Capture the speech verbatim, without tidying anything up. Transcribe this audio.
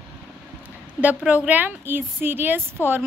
The program is serious for.